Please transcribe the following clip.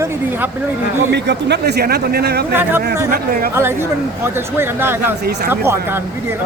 รื่องดีๆครับเป็นเรื่องดีๆที่ ก็มีเกือบทุกนัดเลยเสียนะตอนนี้นะครับ ทุกนัดครับ ทุกนัดเลยครับ อะไรที่มันพอจะช่วยกันได้ สร้างสีสัน support กันพี่เดียก็